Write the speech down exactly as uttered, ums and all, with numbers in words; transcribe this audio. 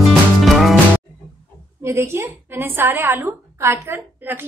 ये देखिए, मैंने सारे आलू काट कर रख।